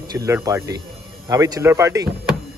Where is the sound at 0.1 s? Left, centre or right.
Centre.